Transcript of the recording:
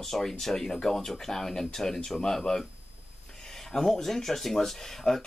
Sorry, into, you know, go onto a canal and then turn into a motorboat. And what was interesting was